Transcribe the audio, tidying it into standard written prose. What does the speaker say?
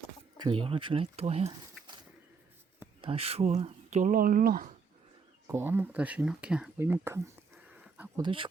Tseem yuav los tsis laib tua thiab. Tav su cua loj loj, 12 moos tam sim no kiag 1 moos kheej. Hab kuv twb tsis